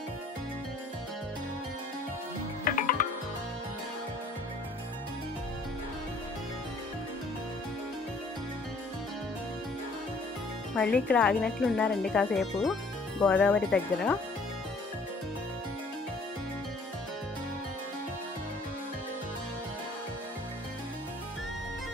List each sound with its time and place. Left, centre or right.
2.6 s music: left
11.1 s speech: centre